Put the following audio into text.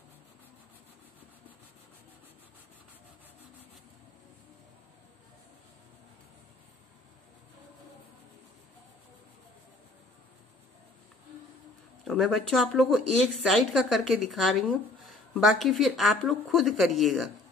तो मैं बच्चों आप लोगों को एक साइड का करके दिखा रही हूँ, बाकी फिर आप लोग खुद करिएगा।